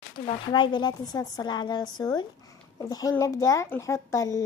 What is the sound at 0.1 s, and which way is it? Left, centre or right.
A child's voice, centre.